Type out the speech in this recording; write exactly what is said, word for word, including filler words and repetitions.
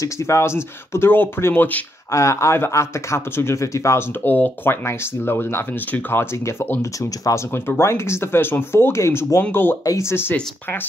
sixty thousand, but they're all pretty much uh, either at the cap of two hundred fifty thousand or quite nicely lower than that. I think there's two cards you can get for under two hundred thousand coins. But Ryan Giggs is the first one. Four games, one goal, eight assists, pass.